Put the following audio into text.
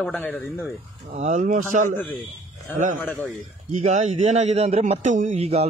ಆಯ್ತದೆ ಇನ್ನೂ almost all ಮಾಡಕ್ ಹೋಗಿ. ಈಗ ಇದೇನಾಗಿದೆ ಅಂದ್ರೆ ಮತ್ತೆ ಈಗ.